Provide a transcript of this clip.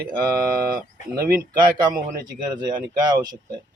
नवीन काय कामं होण्याची गरज आहे आणि काय आवश्यकता आहे?